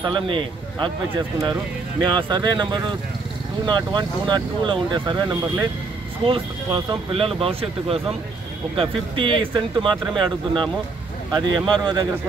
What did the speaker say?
స్థలంని occupy చేసుకున్నారు. మేము ఆ సర్వే నెంబరు 201, 202లో ఉండే సర్వే నెంబర్ని స్కూల్స్ కోసం, పిల్లల భవిష్యత్తు కోసం ఒక 50 సెంట్ మాత్రమే అడుగుతున్నాము. అది ఎంఆర్ఓ దగ్గర.